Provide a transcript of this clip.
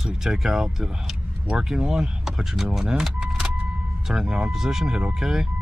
So you take out the working one, put your new one in, turn it in the on position, hit OK.